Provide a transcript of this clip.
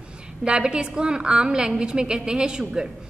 Diabetes को हम आम लैंग्वेज में कहते हैं शुगर।